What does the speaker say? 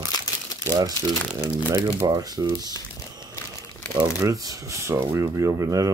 Blasters and mega boxes of it. So we will be opening that.